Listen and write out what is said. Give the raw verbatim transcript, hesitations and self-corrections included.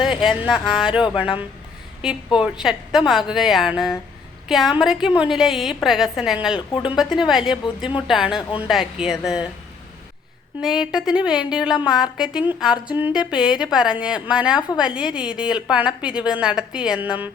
എന്ന ആരോപണം ഇപ്പോൾ ശക്തമാകുകയാണ്. ക്യാമറയ്ക്ക് മുന്നിലെ ഈ പ്രഹസനങ്ങൾ കുടുംബത്തിന് വലിയ ബുദ്ധിമുട്ടാണ് ഉണ്ടാക്കിയത്. നേട്ടത്തിന് വേണ്ടിയുള്ള മാർക്കറ്റിംഗ് അർജുന്റെ പേര് പറഞ്ഞ് മനാഫ് വലിയ രീതിയിൽ പണപ്പിരിവ് നടത്തിയെന്നും.